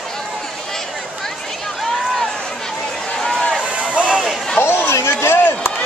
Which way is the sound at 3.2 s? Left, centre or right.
Centre.